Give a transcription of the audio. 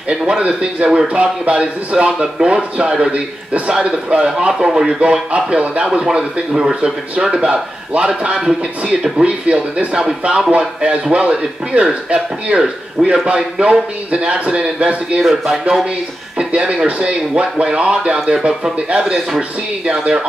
And one of the things that we were talking about is this is on the north side, or the side of the Hawthorne where you're going uphill, and that was one of the things we were so concerned about. A lot of times we can see a debris field, and this time we found one as well. It appears we are by no means an accident investigator, by no means condemning or saying what went on down there, but from the evidence we're seeing down there.